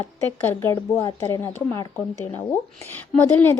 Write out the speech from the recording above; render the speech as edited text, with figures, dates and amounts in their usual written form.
ಮತ್ತು ಕರ್ಗಡುಬು ಆ ಥರ ಏನಾದರೂ ಮಾಡ್ಕೊತೀವಿ ನಾವು. ಮೊದಲನೇದಾಗಿ.